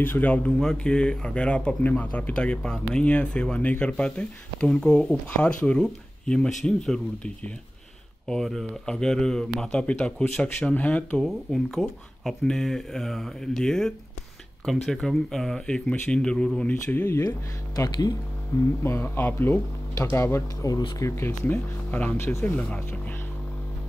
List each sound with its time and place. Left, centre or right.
0.0 s speech: left
0.5 s speech: centre
11.1 s speech: centre
16.5 s speech: left
17.7 s speech: left
18.8 s speech: left
20.6 s speech: left
21.5 s speech: left
22.1 s speech: left